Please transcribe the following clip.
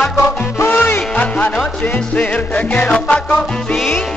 Paco. Uy, al anochecer. Te quiero, Paco. Sí.